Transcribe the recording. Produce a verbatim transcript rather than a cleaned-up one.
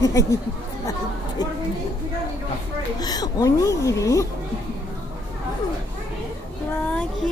がいっぱい。おにぎり。わあ、綺。